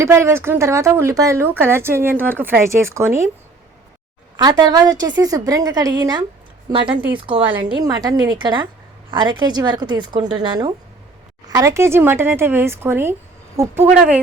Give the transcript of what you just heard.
ఉల్లిపాయలు వేసుకున్న తర్వాత ఉల్లిపాయలు కలర్ చేంజ్ అయ్యేంత వరకు ఫ్రై చేసుకొని ఆ తర్వాత వచ్చేసి శుభ్రంగా కడిగిన మటన్ తీసుకోవాలండి. మటన్ నేను ఇక్కడ అర కేజీ వరకు తీసుకుంటున్నాను. అర కేజీ మటన్ అయితే వేసుకొని ఉప్పు కూడా.